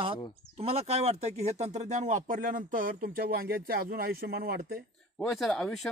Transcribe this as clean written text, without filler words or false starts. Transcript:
तुम्हाला काय वाटतंय की हे तंत्रज्ञान वापरल्यानंतर तुमच्या वांग्याचे अजून आयुष्यमान वाढते? होय सर, आयुष्य.